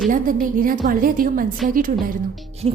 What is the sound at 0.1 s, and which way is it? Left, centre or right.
A woman's voice, right.